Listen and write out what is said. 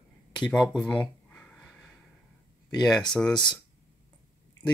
keep up with them all. But yeah, so there's